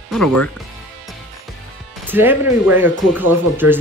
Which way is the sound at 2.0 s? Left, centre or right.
Centre.